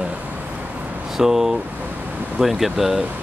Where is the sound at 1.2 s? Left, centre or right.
Centre.